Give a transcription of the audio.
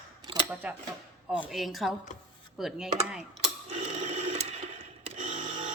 เขาก็จะออกเองเขาเปิดง่ายๆ